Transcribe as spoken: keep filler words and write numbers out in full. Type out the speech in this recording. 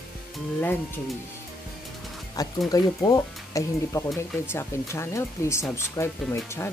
Lingerie. At kung kayo po ay hindi pa connected sa aking channel, please subscribe to my channel.